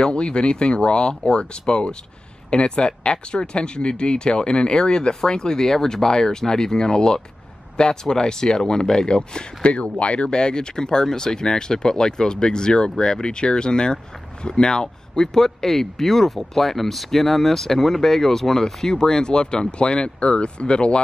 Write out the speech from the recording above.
Don't leave anything raw or exposed. And it's that extra attention to detail in an area that frankly the average buyer is not even going to look. That's what I see out of Winnebago. Bigger, wider baggage compartment so you can actually put like those big zero gravity chairs in there. Now, we've put a beautiful platinum skin on this, and Winnebago is one of the few brands left on planet Earth that allows